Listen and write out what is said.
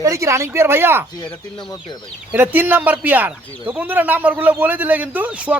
এটা কি running pair ভাইয়া? জি, এটা 3 নম্বর পেয়ার ভাই। এটা 3 নাম্বার পেয়ার। তো বন্ধুরা, নাম্বারগুলো বলে দিলে কিন্তু।